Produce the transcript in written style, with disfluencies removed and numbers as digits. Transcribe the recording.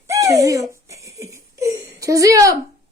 Çözüyorum. Çözüyorum.